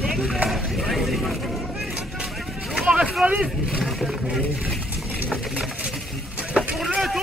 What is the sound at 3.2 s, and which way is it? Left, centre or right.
Speech, right.